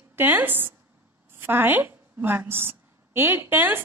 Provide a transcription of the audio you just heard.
Tens, 5 ones, 8 tens.